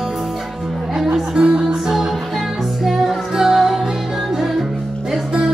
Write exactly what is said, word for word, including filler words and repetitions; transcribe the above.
And it's moving so fast now it's going under. There's